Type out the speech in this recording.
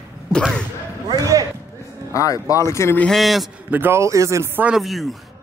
Where you at? All right, ball in Kenny B hands. The goal is in front of you.